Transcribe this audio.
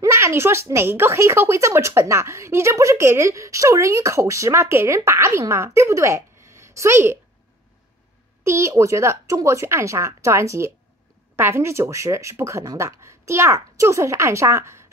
那你说哪个黑客会这么蠢呐？你这不是给人授人以口实吗？给人把柄吗？对不对？所以，第一，我觉得中国去暗杀赵安吉，90%是不可能的。第二，就算是暗杀。